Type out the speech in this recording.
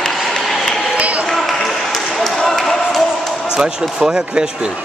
Zwei Schritt vorher Querspiel.